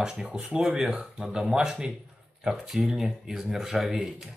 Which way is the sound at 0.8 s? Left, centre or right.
Centre.